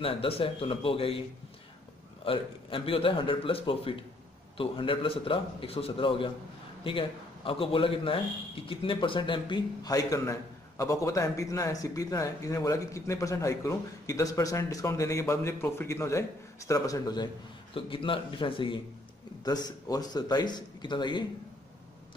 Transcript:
है? 10 है, तो 90 हो गया ये। और MP होता है 100 प्लस प्रॉफिट, तो 100 प्लस 17 117 हो गया, ठीक है। आपको बोला कितना है कि कितने percent MP high करना है। अब आपको पता है MP इतना है, CP इतना है, इसने बोला कि कितने परसेंट हाई करूं कि 10% डिस्काउंट देने के बाद मुझे प्रॉफिट कितना हो जाए, 17% हो जाए। तो कितना डिफरेंस है ये, 10 और 27 कितना था ये,